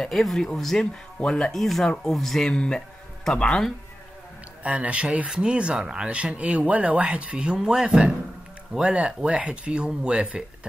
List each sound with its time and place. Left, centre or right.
0.0 s speech: centre
2.5 s a man's voice: centre
4.6 s speech: right
6.1 s speech: right